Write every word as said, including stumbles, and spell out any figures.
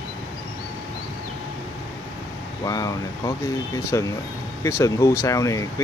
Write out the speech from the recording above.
Wow, này có cái cái sừng, cái sừng hươu sao này.